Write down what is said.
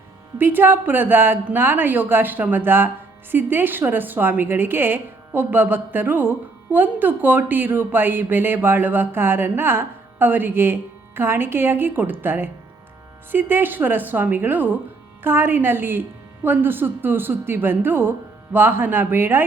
ಬಿಜಾಪುರದ ಜ್ಞಾನ ಯೋಗಾಶ್ರಮದ ಸಿದ್ದೇಶ್ವರ ಸ್ವಾಮಿಗಳಿಗೆ ಒಬ್ಬ ಭಕ್ತರು 1 ಕೋಟಿ ರೂಪಾಯಿ ಬೆಲೆ ಬಾಳುವ ಕಾರನ್ನು ಅವರಿಗೆ ಕಾಣಿಕೆಯಾಗಿ ಕೊಡುತ್ತಾರೆ. ಸಿದ್ದೇಶ್ವರ ಸ್ವಾಮಿಗಳು ಕಾರಿನಲ್ಲಿ ಒಂದು ಸುತ್ತು ಸುತ್ತಿ ಬಂದು ವಾಹನ ಬೇಡ.